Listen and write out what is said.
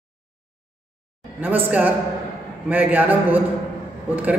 नमस्कार, मैं ज्ञानम बोध उत्कर्मी।